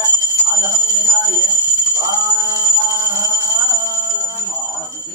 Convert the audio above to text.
आधमङ्गजाय स्वाहा।